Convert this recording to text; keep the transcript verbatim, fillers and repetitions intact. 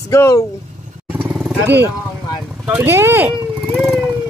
Let's go! Sige. Sige.